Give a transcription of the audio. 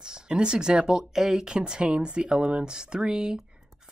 In this example, A contains the elements 3,